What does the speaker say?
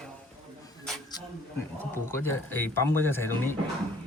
เนี่ยกระปุกก็จะไอ้ปั๊มก็จะใส่ตรงนี้